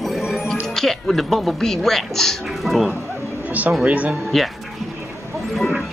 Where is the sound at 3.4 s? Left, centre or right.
Right.